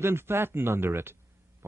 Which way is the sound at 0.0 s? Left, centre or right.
Right.